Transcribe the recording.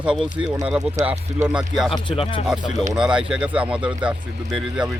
কথা বলছি, ওনারা বোধহয় আসছিল না কি আসছিল, ওনারা আইসা গেছে, আমাদের হয়তো আসছে একটু দেরিতে। আমি।